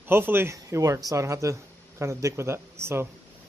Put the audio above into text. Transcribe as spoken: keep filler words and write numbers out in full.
Hopefully it works, so I don't have to kind of dick with that. So.